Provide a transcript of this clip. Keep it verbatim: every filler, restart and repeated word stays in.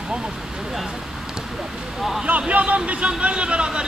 Ya bir adam geçen benimle beraber.